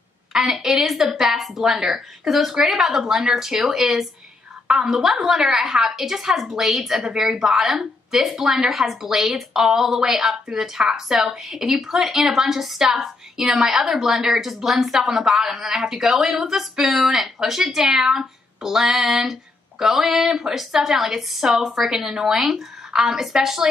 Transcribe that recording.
And it is the best blender. Because what's great about the blender too is the one blender I have, it just has blades at the very bottom. This blender has blades all the way up through the top. So if you put in a bunch of stuff, you know, my other blender just blends stuff on the bottom, and then I have to go in with a spoon and push it down, blend, go in and push stuff down. Like, it's so freaking annoying. Especially